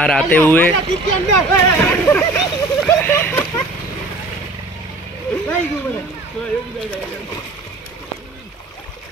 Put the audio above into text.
आते हुए।